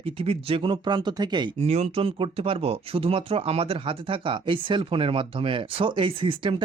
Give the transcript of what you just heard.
পৃথিবীর যে কোনো প্রান্ত থেকেই নিয়ন্ত্রণ করতে পারবো শুধুমাত্র আমাদের হাতে থাকা এই সেলফোনের মাধ্যমে। সো এই সিস্টেমটা।